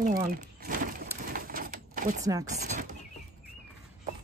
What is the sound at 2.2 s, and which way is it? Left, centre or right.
Speech, centre.